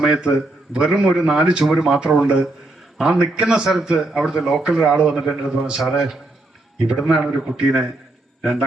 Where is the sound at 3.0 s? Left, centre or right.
Centre.